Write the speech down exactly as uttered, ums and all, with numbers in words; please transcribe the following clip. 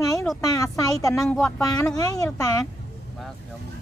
ថ្ងៃលោកតាអាស្រ័យតែនឹងវត្តវានឹងឯងលោកតា? បាទខ្ញុំ។